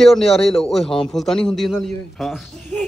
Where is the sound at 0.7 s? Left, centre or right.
Centre.